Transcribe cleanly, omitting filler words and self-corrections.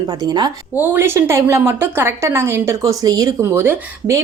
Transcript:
பார்த்தீங்கன்னா ஓவுலேஷன் டைமில் மட்டும் கரெக்டாக நாங்கள் இன்டர்கோர்ஸில் இருக்கும்போது பேபி.